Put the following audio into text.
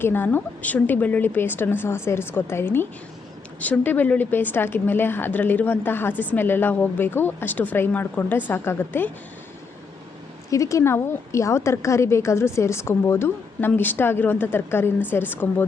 ನಾನು ಶುಂಠಿ ಬೆಳ್ಳುಳ್ಳಿ ಪೇಸ್ಟನ್ನು ಸಹ ಸೇರಿಸ್ಕೊತಾ ಇದ್ದೀನಿ. ಶುಂಠಿ ಬೆಳ್ಳುಳ್ಳಿ ಪೇಸ್ಟ್ ಹಾಕಿದ ಮೇಲೆ ಅದರಲ್ಲಿರುವಂಥ ಹಸಿ ಸ್ಮೆಲ್ಲೆಲ್ಲ ಹೋಗಬೇಕು, ಅಷ್ಟು ಫ್ರೈ ಮಾಡಿಕೊಂಡ್ರೆ ಸಾಕಾಗುತ್ತೆ. ಇದಕ್ಕೆ ನಾವು ಯಾವ ತರಕಾರಿ ಬೇಕಾದರೂ ಸೇರಿಸ್ಕೊಬೋದು, ನಮ್ಗೆ ಇಷ್ಟ ಆಗಿರುವಂಥ ತರಕಾರಿಯನ್ನು ಸೇರಿಸ್ಕೊಬೋದು.